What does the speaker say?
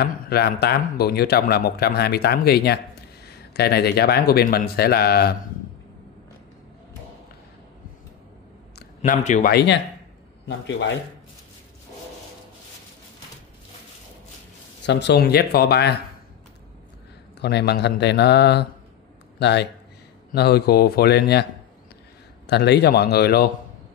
RAM 8, bộ nhớ trong là 128 GB nha. Cây này thì giá bán của bên mình sẽ là 5,7 triệu nha, 5,7 triệu. Samsung Z Fold 3. Con này màn hình thì nó đây, nó hơi cù phô lên nha. Thanh lý cho mọi người luôn.